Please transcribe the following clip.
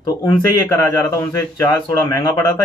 तो उनसे ये करा जा रहा था, उनसे चार्ज थोड़ा महंगा पड़ा था।